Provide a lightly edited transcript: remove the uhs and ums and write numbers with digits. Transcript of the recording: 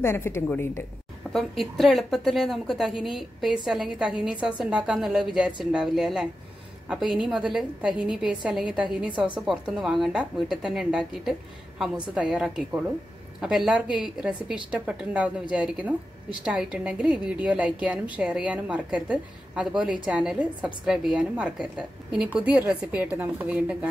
ബെനിഫിറ്റും കൂടിയുണ്ട്. അപ്പം ഇത്ര എളുപ്പത്തിൽ നമുക്ക് തഹിനി പേസ്റ്റ് അല്ലെങ്കിൽ തഹിനി സോസ് ഉണ്ടാക്കാന്നുള്ളത് വിചാരിച്ചിട്ടുണ്ടാവില്ലേ അല്ലേ? അപ്പോൾ ഇനി മുതൽ തഹിനി പേസ്റ്റ് അല്ലെങ്കിൽ തഹിനി സോസ് പുറത്തുനിന്ന് വാങ്ങണ്ട, വീട്ടിൽ തന്നെ ഉണ്ടാക്കിയിട്ട് ഹമൂസ് തയ്യാറാക്കിക്കോളൂ. അപ്പോൾ എല്ലാവർക്കും ഈ റെസിപ്പി ഇഷ്ടപ്പെട്ടിട്ടുണ്ടാവുമെന്ന് വിചാരിക്കുന്നു. ഇഷ്ടമായിട്ടുണ്ടെങ്കിൽ ഈ വീഡിയോ ലൈക്ക് ചെയ്യാനും ഷെയർ ചെയ്യാനും മറക്കരുത്. അതുപോലെ ഈ ചാനൽ സബ്സ്ക്രൈബ് ചെയ്യാനും മറക്കരുത്. ഇനി പുതിയൊരു റെസിപ്പിയായിട്ട് നമുക്ക് വീണ്ടും കാണാം.